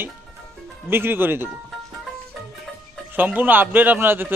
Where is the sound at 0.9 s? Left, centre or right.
Right.